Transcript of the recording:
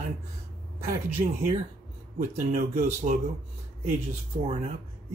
Packaging here with the NoGhost logo, ages 4 and up.